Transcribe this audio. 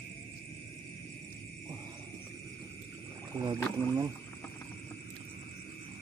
Lagi teman-teman.